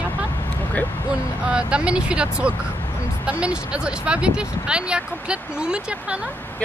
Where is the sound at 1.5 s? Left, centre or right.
Centre.